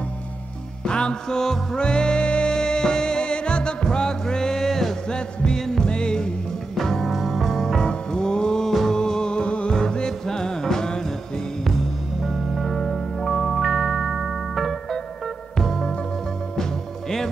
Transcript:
I'm so afraid of the progress that's being made towards eternity.